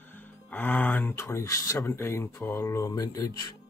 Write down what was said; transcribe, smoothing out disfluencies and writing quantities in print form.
And 2017 for low mintage.